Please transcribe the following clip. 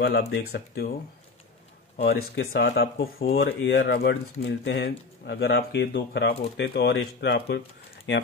आप देख सकते हो। और इसके साथ आपको 4 एयर रबर्स मिलते हैं, अगर आपके दो खराब होते हैं तो, और एक्स्ट्रा आपको यहाँ।